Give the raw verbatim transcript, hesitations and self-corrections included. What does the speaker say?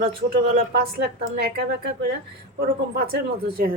ছোটবেলায় পাঁচ লাগতাম না একা বেঁকা করে, ওরকম পাঁচের মতো চেহারা।